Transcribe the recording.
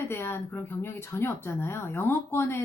대한 그런 경력이 전혀 없잖아요. 영어권에.